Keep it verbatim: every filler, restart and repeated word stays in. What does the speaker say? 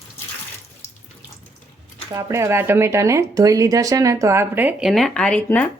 તો આપણે હવે આ ટમેટાને ધોઈ લીધા છે ને, તો આપણે એને આ રીતના.